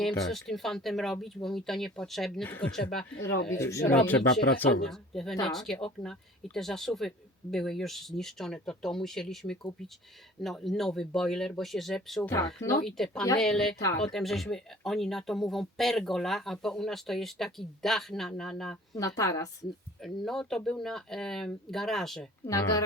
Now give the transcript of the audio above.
Wiem, co z tym fantem robić, bo mi to niepotrzebne, tylko trzeba Robić przy nim. robić Trzeba pracować. Okna, te weneckie okna i te zasuwy były już zniszczone, to musieliśmy kupić no, nowy boiler, bo się zepsuł. Tak, no i te panele, tak. Potem żeśmy, oni na to mówią pergola, a u nas to jest taki dach na Na taras. No to był na garaże. Na